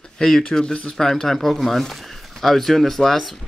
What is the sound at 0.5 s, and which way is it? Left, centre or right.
Speech, centre.